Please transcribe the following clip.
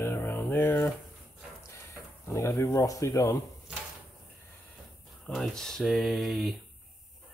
Around there. And they gotta be roughly done. I'd say.